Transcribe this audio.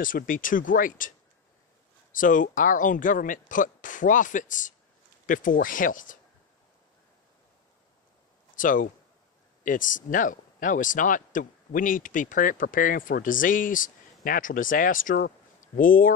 Would be too great. So our own government put profits before health. So it's no, it's not. We need to be preparing for disease, natural disaster, war.